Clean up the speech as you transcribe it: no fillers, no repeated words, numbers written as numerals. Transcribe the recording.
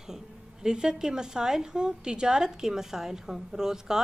हैं। रिज़्क़ के मसाइल हों, तिजारत के मसाइल हों, रोज़गार।